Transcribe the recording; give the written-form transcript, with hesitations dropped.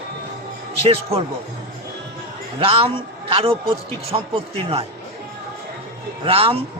শেষ করব। রাম কারো পৈতৃক সম্পত্তি নয়, রাম।